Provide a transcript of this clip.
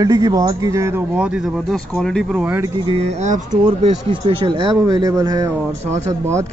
Quality की बात की जाए तो बहुत ही ज़बरदस्त क्वालिटी प्रोवाइड की गई है। ऐप स्टोर पे इसकी special app available है और साथ साथ बात।